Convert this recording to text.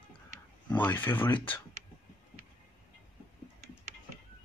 My favorite.